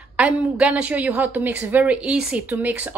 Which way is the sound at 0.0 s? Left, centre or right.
Centre.